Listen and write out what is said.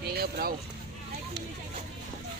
Here you go, bro.